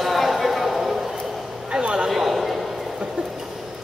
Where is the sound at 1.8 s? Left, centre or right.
Right.